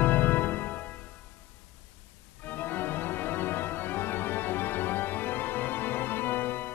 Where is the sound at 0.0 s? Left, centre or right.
Left.